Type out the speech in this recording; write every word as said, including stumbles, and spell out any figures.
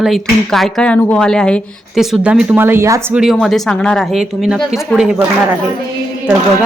इथून काय काय अनुभव आले आहे ते सुद्धा मी तुम्हाला याच व्हिडिओमध्ये सांगणार आहे. तुम्ही नक्कीच पुढे हे बघणार आहे. तर बघा.